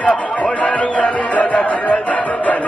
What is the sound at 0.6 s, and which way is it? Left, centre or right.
Music, left.